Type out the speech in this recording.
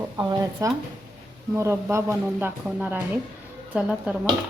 आवळ्याचा मुरब्बा बनवून दाखवणार आहे. चला तर मग.